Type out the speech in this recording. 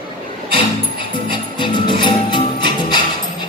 (no speech)